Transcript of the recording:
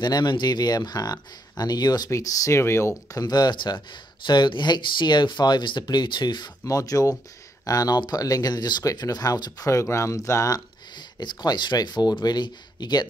An MMDVM hat and a USB to serial converter. So the HC05 is the Bluetooth module, and I'll put a link in the description of how to program that. It's quite straightforward, really. You get